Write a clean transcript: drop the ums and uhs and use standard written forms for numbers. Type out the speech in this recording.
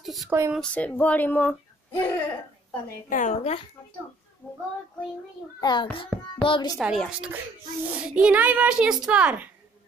S kojim se borimo. Evo ga. Evo ga. Dobri stari jastuk. I najvažnija stvar.